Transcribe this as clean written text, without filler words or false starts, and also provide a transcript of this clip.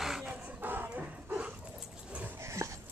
Maybe add some water.